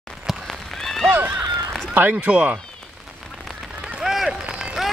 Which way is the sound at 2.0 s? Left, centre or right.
Right.